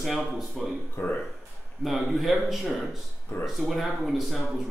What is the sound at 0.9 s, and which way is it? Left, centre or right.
Speech, left.